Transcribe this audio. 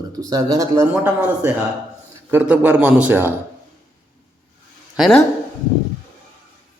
तू घरातला मोठा माणूस आहे हा, कर्तबगार माणूस आहे हा, आहे ना?